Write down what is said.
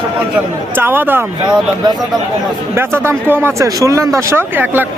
চাওয়া দাম, বেচা দাম কম আছে। শুনলেন দর্শক, 1 লাখ।